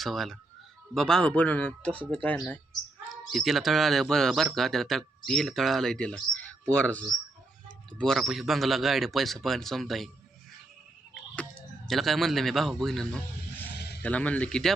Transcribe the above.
सवाला बाबा बनवणं तसं बी काय नाही. ते तिला तळ आलं बरं का, त्याला तळ तिला तळ आलंय तिला पोराचं. पोरापाशी बंगला, गाडी, पैसा पाणी समजा आहे. त्याला काय म्हणलं मी भाऊ बहिणींनो, त्याला म्हणलं की द्या.